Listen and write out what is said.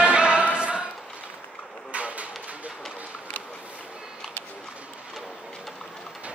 어느 날은 뭐 삼계탕 먹으러 가고.